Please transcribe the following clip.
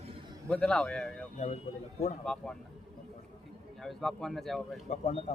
बदल हवा यावेळेस बदल कोण हवा? बापूंना. यावेळेस बापूंनाच यावं पाहिजे. बापांना का?